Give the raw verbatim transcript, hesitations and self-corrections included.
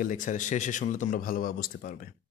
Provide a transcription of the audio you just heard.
লেকচারের শেষে শুনলে তোমরা ভালোভাবে বুঝতে পারবে।